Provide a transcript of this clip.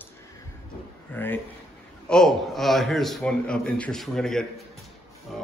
All right. Oh, here's one of interest. We're gonna get.